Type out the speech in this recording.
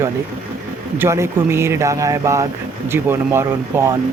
জলে জলে কুমির, ডাঙায় বাঘ, জীবন মরণ পণ।